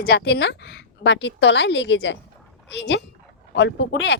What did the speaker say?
যাতে না বাটির তলায় লেগে যায়। এই যে অল্প করে।